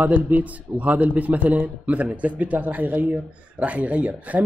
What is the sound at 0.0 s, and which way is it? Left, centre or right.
A man's voice, right.